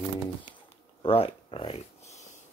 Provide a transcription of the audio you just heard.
Right, right.